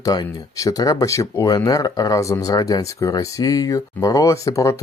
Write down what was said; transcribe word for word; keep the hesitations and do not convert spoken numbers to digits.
Питання, що треба, щоб У Н Р разом з радянською Росією боролася проти.